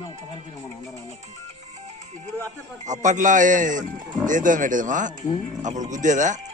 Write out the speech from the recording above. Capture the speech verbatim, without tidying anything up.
అప్పట్లో ఏ దేంతో పెట్టేదమ్మా? అప్పుడు గుద్దేదా?